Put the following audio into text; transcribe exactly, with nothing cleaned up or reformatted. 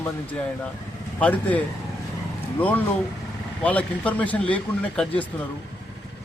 సంబంధించి ఆయన పడితే లోన్లు వాళ్ళకి ఇన్ఫర్మేషన్ లేకుండానే కట్ చేస్తున్నారు.